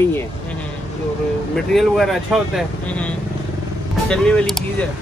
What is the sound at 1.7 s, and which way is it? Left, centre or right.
Speech, centre.